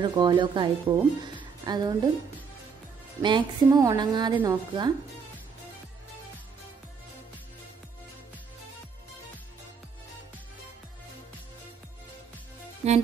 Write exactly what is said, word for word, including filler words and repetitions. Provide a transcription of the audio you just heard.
കോലമൊക്കെ ആയിപ്പോവും. അതുകൊണ്ട് മാക്സിമം ഉണങ്ങാതെ നോക്കുക. ഞാൻ.